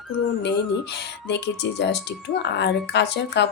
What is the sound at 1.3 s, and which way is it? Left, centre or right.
Speech, left.